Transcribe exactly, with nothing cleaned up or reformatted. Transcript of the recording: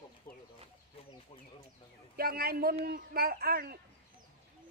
ចង់ថ្ងៃមុនបើអត់។